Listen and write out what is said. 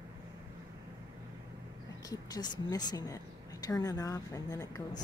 I keep just missing it. I turn it off and then it goes.